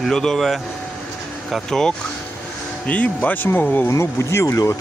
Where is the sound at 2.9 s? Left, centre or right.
Centre.